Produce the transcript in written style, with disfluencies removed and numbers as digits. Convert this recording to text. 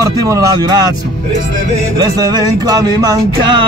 Partiamo la Radio Lazio. Reste ven qua mi manca.